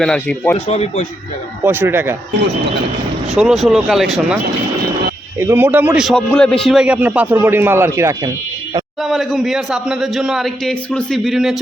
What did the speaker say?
আর কি। সবই 65 টাকা। 65 টাকা। 16 16 কালেকশন। 16 16 কালেকশন না? এগুলো মোটামুটি সবগুলো বেশিরভাগই আপনার পাথর বডির মাল আর কি রাখেন। আসসালামু আলাইকুম ভিউয়ার্স, আপনাদের জন্য আরেকটি এক্সক্লুসিভ ভিডিও নিয়ে।